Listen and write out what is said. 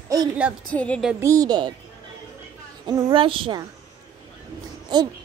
It love to the beat it. In Russia. It.